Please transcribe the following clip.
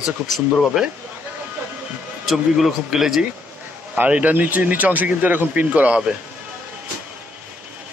খুব সুন্দরভাবে, চুমকিগুলো খুব গ্লেজি। আর এটা নিচে অংশে কিন্তু এরকম পিন করা হবে।